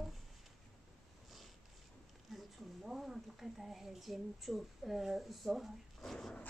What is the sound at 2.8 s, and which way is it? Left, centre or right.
Speech, centre.